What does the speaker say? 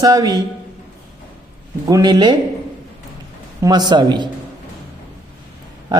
लसावी गुणिले मसावी.